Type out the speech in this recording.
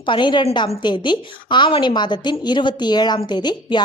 12ஆம் தேதி ஆவணி மாதத்தின் 27ஆம் தேதி.